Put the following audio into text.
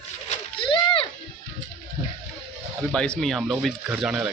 अभी 22 में ही हम लोग भी घर जाने लगे।